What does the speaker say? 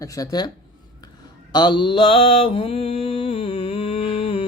একসাথে আল্লাহুম্মা।